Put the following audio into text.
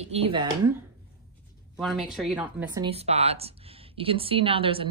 Even. You wanna make sure you don't miss any spots. You can see now there's a